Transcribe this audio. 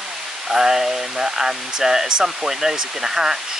And at some point those are going to hatch.